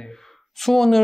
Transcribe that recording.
수원을